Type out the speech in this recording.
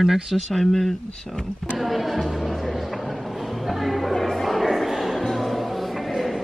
Next assignment, so.